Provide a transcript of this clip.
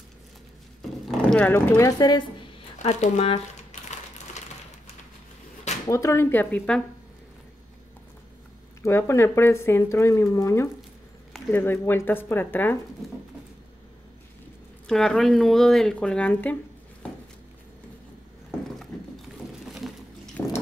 Ahora lo que voy a hacer es a tomar otro limpiapipa. Voy a poner por el centro de mi moño. Le doy vueltas por atrás. Agarro el nudo del colgante.